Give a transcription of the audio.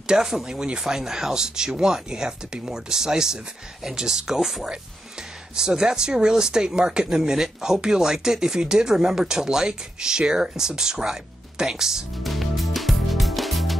Definitely when you find the house that you want, you have to be more decisive and just go for it. So that's your real estate market in a minute. Hope you liked it. If you did, remember to like, share, and subscribe. Thanks.